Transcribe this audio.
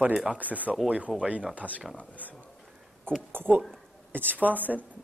ぱりアクセスは多い方がいいのは確かなんですよ。ここ1%